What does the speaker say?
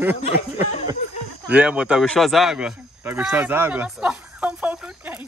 E aí, amor, tá gostosa a água? Tá gostosa a água? Tá um pouco quente.